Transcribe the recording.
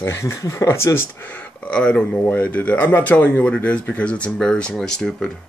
I don't know why I did that. I'm not telling you what it is because it's embarrassingly stupid.